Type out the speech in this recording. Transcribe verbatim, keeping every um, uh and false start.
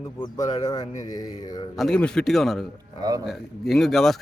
Football ఆడాము అన్ని. అందుకే మీరు ఫిట్గా ఉన్నారు. యంగ్ గవాస్కర్.